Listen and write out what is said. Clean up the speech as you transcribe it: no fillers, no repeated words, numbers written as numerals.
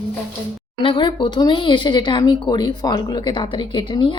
তাড়াতাড়ি। রান্নাঘরে প্রথমেই এসে যেটা আমি করি, ফলগুলোকে তাড়াতাড়ি কেটে নিই।